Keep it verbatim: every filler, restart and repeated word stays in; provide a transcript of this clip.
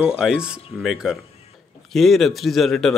Ice maker. ये refrigerator.